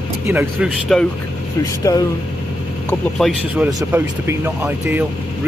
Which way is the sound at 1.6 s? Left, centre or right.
Centre.